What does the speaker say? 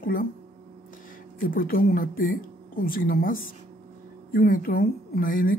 El protón una P con un signo más y un neutrón una N.